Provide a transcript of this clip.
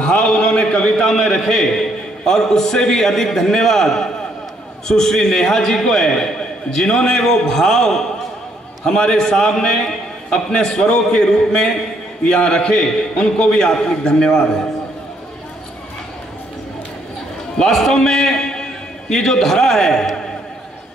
भाव उन्होंने कविता में रखे और उससे भी अधिक धन्यवाद सुश्री नेहा जी को है, जिन्होंने वो भाव हमारे सामने अपने स्वरों के रूप में यहाँ रखे, उनको भी आत्मिक धन्यवाद है। वास्तव में ये जो धरा है।